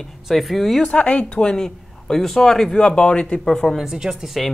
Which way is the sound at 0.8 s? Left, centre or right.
Left.